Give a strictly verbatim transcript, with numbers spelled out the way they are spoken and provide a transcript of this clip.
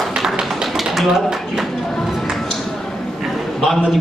धन्यवाद। बागमती।